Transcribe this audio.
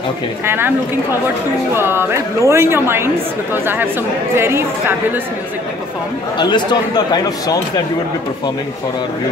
And I'm looking forward to, well, blowing your minds because I have some very fabulous music to perform. A list on the kind of songs that you would be performing for our viewers.